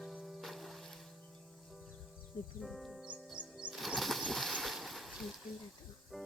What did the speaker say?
Mipun ta tu. Mipun ta tu.